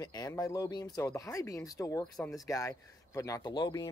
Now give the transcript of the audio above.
and my low beam. So the high beam still works on this guy, but not the low beam.